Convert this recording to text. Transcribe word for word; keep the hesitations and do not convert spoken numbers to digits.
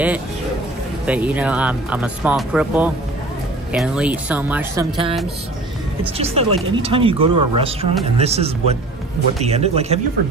But you know, I'm, I'm a small cripple. Can only eat so much sometimes. It's just that, like, anytime you go to a restaurant and this is what, what the end of, like, have you ever